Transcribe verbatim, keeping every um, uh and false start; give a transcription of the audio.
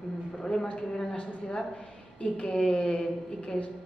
problemas que viven en la sociedad y que, y que.